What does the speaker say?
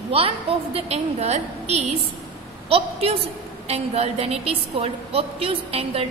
One of the angle is obtuse angle, then it is called obtuse angle.